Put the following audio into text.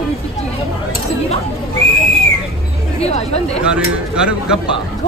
次は？次は読んで。ガルガッパ。